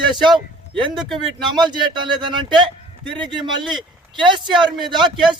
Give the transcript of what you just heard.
చేశావు, ఎందుకు వీటిని అమలు చేయటం లేదని అంటే తిరిగి మళ్ళీ కేసీఆర్ మీద,